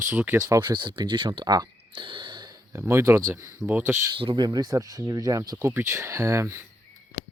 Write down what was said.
Suzuki SV650A. Moi drodzy, bo też zrobiłem research, nie wiedziałem, co kupić.